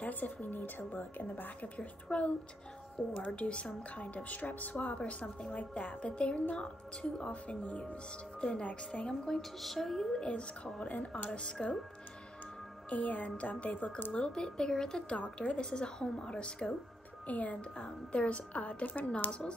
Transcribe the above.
That's if we need to look in the back of your throat or do some kind of strep swab or something like that, but they are not too often used. The next thing I'm going to show you is called an otoscope, and they look a little bit bigger at the doctor. This is a home otoscope, and there's different nozzles.